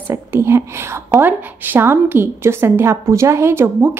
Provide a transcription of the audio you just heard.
सकती हैं। और शाम की जो संध्या पूजा है, जो मुख्य